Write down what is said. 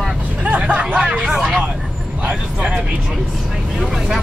I eat a lot. I just don't have any money.